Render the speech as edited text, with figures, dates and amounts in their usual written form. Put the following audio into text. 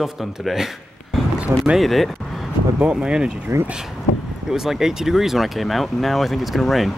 Stuff done today. So I made it. I bought my energy drinks. It was like 80 degrees when I came out, and now I think it's going to rain.